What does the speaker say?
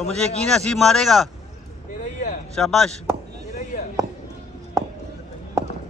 मुझे यकीन है हसीब मारेगा। शाबाश।